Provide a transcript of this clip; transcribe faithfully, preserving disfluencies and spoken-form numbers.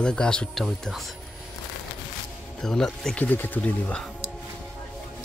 গাছ উঠটা হইতে আছে, তাহলে দেখি দেখি তুলে দিবা।